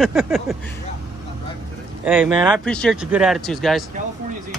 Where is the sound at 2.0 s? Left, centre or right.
Centre.